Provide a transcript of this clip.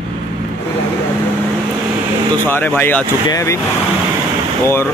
तो सारे भाई आ चुके हैं अभी और।